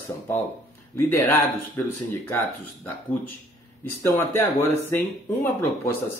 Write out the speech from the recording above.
São Paulo, liderados pelos sindicatos da CUT, estão até agora sem uma proposta.